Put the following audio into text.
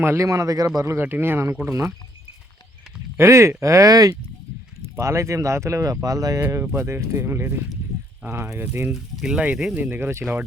మళ్ళీ మన దగ్గర బర్రెలు కట్టినాయి అని అనుకుంటున్నా. ఏయ్ ఏయ్, పాలైతే ఏం తాగుతలేవు, పాలు తాగే పద్ధతి ఏం లేదు. ఇక దీని పిల్ల ఇది, దీని దగ్గర.